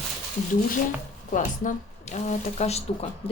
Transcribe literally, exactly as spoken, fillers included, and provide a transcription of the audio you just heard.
Дуже класна а, така штука.